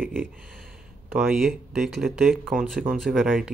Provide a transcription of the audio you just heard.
तो आइए देख लेते हैं कौन सी कौन सी वैरायटी।